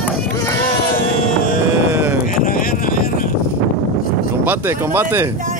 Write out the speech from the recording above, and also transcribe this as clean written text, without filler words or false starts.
Guerra, guerra, guerra. Combate, combate.